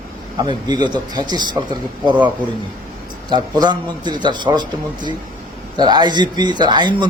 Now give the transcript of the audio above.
আমি বিগত ফ্যাসিস্ট সরকারকে পরোয়া করিনি। তার প্রধানমন্ত্রী, তার স্বরাষ্ট্রমন্ত্রী, তার আইজিপি, তার আইনমন্ত্রী।